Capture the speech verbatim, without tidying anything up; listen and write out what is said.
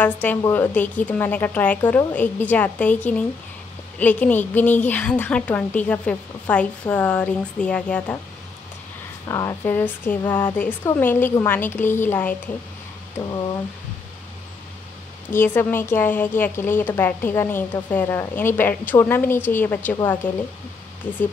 First time वो देखी तो मैंने कहा ट्राई करो, एक भी जाता है कि नहीं, लेकिन एक भी नहीं गया था। ट्वेंटी का फाइव रिंग्स दिया गया था। और फिर उसके बाद इसको मेनली घुमाने के लिए ही लाए थे। तो ये सब में क्या है कि अकेले ये तो बैठेगा नहीं, तो फिर यानी बैठ छोड़ना भी नहीं चाहिए बच्चे को अकेले किसी।